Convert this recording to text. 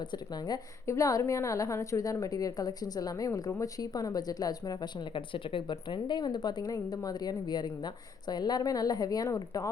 வச்சிருக்காங்க. இவ்வளோ அருமையான அழகான சுடிதார் மெட்டீரியல் கலெக்ஷன்ஸ் எல்லாமே உங்களுக்கு ரொம்ப சீப்பான பட்ஜெட்டில் அஜ்மீரா ஃபேஷனில் கிடச்சிட்டு இருக்கு. இப்போ ட்ரெண்டே வந்து பார்த்தீங்கன்னா இந்த மாதிரியான வியரிங் தான். ஸோ எல்லாருமே நல்ல ஹெவியான ஒரு டாப்.